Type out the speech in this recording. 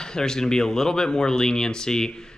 There's going to be a little bit more leniency.